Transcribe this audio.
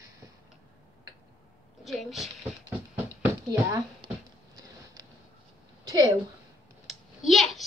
James. Yeah. 2. Yes.